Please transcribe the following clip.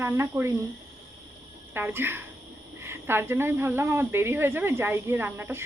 রান্না করিনি, তার জন্য আমি ভাবলাম আমার দেরি হয়ে যাবে, যাই গিয়ে রান্নাটা।